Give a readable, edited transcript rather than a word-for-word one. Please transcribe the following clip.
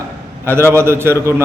హైదరాబాద్ చేరుకున్న.